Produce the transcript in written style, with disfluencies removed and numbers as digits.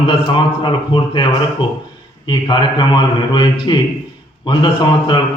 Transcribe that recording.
100 సంవత్సరాలు పూర్తయ్యే వరకు ఈ కార్యక్రమాలు నిర్వహించి 100 సంవత్సరాలు.